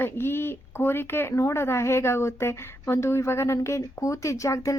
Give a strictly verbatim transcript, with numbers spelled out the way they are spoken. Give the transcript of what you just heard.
ಈ ಕೋರಿಕೆ ನೋಡೋದ ಹೇಗಾಗುತ್ತೆ. ಒಂದು ಇವಾಗ ನನಗೆ ಕೂತಿದ್ದ ಜಾಗದಲ್ಲಿ.